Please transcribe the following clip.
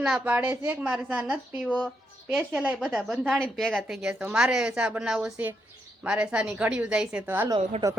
ના પાડે છે કે મારે ચા નથી પીવો. સ્પેશિયલ બધા બંધાણી જ ભેગા થઈ ગયા છે. તો મારે હવે ચા બનાવવો છે, મારે ચાની ઘડિયું જાય છે. તો હાલો ફટોફટ.